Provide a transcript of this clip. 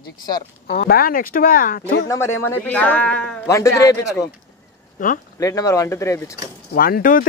Gixxer. బా next బా. Plate number ఏమని 1 2 3 వేయించుకో. Plate number 1 2 3 వేయించుకో. 1 2.